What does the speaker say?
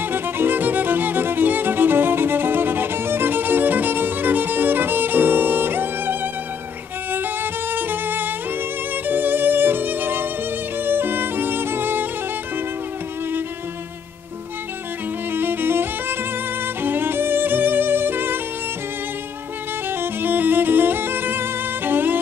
(no speech)